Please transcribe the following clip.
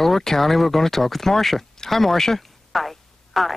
Delaware County, we're going to talk with Marcia. Hi, Marcia. Hi. Hi.